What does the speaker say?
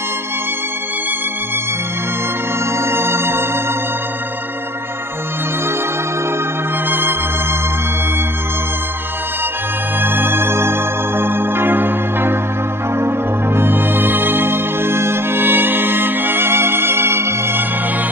(no speech)